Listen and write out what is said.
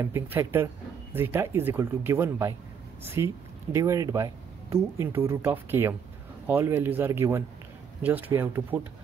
Damping factor zeta is equal to given by C divided by 2 into root of Km. All values are given, just we have to put.